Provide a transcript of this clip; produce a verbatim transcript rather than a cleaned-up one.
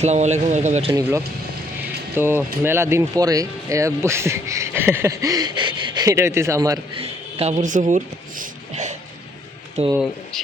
আসসালামু আলাইকুম, welcome back to new blog. তো মেলা দিন পরে এটা হইতেছে আমার কাপড় চোপড়। তো।